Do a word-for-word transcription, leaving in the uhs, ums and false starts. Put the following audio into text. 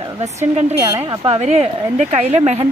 Western കൺട്രിയാണ്. അപ്പോൾ അവർ എന്റെ കയ്യിലെ മെഹന്തി.